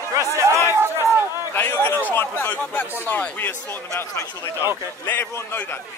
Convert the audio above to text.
They are going to try and provoke problems with you. We are sorting them out to make sure they don't. Okay. Let everyone know that.